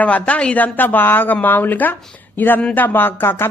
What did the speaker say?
తర్వాత ఇదంతా బాగా మామూలుగా ఇదంతా బాగా.